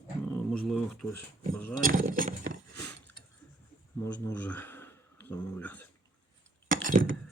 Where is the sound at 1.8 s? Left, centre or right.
Right.